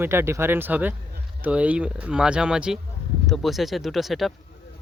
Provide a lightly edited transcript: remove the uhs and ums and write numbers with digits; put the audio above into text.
Metre difference হবে। তো এই মাঝামাঝি তো বসেছে দুটো সেট।